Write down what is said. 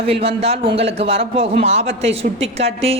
வந்தால் உங்களுக்கு வரப்போகும் ஆபத்தை சுட்டிக்காட்டி.